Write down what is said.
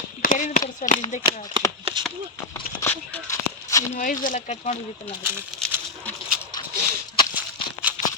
ಈ ಕೆರೆನ ತೋರಿಸು, ಅಲ್ಲಿಂದ. ನಿನ್ನ ವಯಸ್ಸೆಲ್ಲ ಕಟ್ ಮಾಡೋದಿತ್ತಲ್ಲ.